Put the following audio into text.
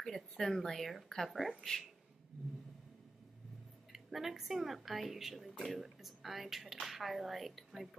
Create a thin layer of coverage. The next thing that I usually do is I try to highlight my